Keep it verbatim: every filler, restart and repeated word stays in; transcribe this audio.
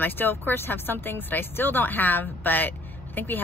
I still, of course, have some things that I still don't have, but I think we have.